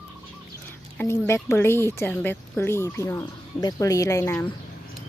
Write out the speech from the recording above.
อันนี้แบล็คเบอร์รี่จ้ะแบล็คเบอร์รี่พี่น้องแบล็คเบอร์รี่ไรน้ำ